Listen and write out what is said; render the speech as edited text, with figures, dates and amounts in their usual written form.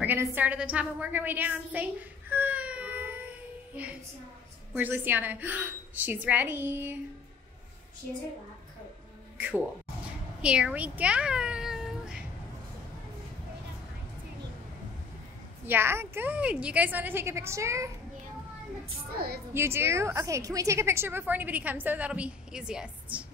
We're gonna start at the top and work our way down. Say hi. Where's Luciana? She's ready. She has her lab coat on. Cool. Here we go. Yeah, good. You guys want to take a picture? Yeah. You do? Okay, can we take a picture before anybody comes though? That'll be easiest.